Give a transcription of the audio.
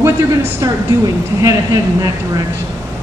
What they're going to start doing to head ahead in that direction.